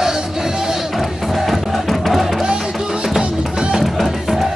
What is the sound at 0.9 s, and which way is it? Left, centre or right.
Music, centre.